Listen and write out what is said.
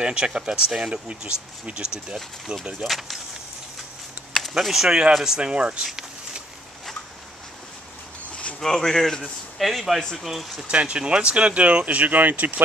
And check out that stand that we just did that a little bit ago. Let me show you how this thing works. We'll go over here to this any bicycle attention. What it's going to do is you're going to place